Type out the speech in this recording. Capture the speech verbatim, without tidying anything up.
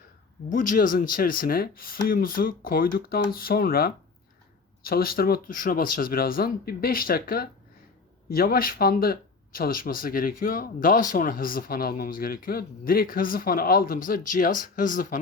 Bu cihazın içerisine suyumuzu koyduktan sonra çalıştırma tuşuna basacağız birazdan. Bir beş dakika yavaş fanda çalışması gerekiyor. Daha sonra hızlı fan almamız gerekiyor. Direkt hızlı fanı aldığımızda cihaz hızlı fanı